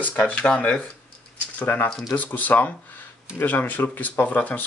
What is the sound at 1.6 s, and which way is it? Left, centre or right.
Speech, left.